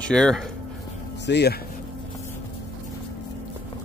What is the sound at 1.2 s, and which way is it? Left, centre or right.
Speech, left.